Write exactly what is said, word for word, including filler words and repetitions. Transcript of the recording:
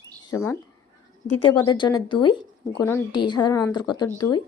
সমান দ্বিতীয় পদের জন্য দুই গুণন ডি সাধারণ অন্তর কত? দুই।